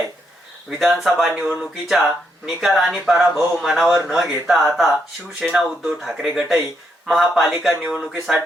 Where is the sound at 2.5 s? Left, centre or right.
Centre.